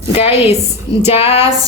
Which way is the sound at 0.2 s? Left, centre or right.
Left.